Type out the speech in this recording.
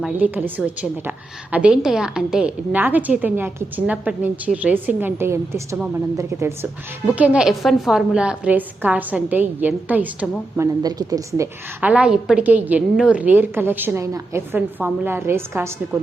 మళ్ళీ కలిసి వచ్చిందట. అదేంటయా అంటే నాగ చైతన్యకి చిన్నప్పటి నుంచి రేసింగ్ అంటే ఎంత ఇష్టమో మనందరికీ తెలుసు. ముఖ్యంగా F1 formula race cars అంటే ఎంత ఇష్టమో మనందరికీ తెలిసిందే. అలా ఇప్పటికే ఎన్నో రేర్ కలెక్షన్ అయిన F1 formula race కార్స్ని.